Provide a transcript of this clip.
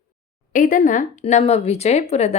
ಇದನ್ನು ನಮ್ಮ ವಿಜಯಪುರದ.